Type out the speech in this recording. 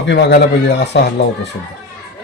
माफी मागायला पाहिजे असा हल्ला होत असेल तर.